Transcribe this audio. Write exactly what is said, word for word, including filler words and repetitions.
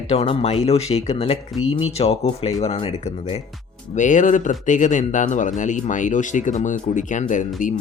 ഐറ്റമാണ് Milo shake. നല്ല creamy choco ഫ്ലേവറാണ് എടുക്കുന്നത്. വേറൊരു പ്രത്യേകത എന്താന്ന് പറഞ്ഞാൽ ഈ മൈലോ ഷേക്ക് നമുക്ക് കുടിക്കാൻ തരുന്നത് ഈ.